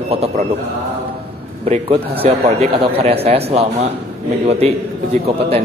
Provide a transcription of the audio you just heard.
Foto produk. Berikut hasil proyek atau karya saya selama mengikuti uji kompetensi.